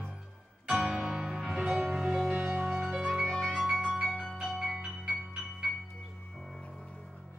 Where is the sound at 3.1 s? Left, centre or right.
Centre.